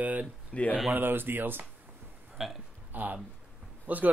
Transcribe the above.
Good. Yeah. Like one of those deals. Right. Let's go.